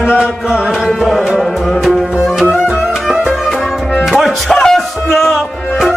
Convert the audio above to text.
بہٕ چھَس نہٕ۔